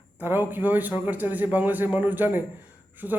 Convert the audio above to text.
তারাও কীভাবে সরকার চালিয়েছে বাংলাদেশের মানুষ জানে। সুতরাং।